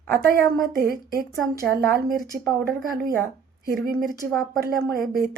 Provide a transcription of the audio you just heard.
आता यामध्ये 1 चमचा लाल मिरची पावडर घालूया. हिरवी मिरची वापरल्यामुळे बेताला.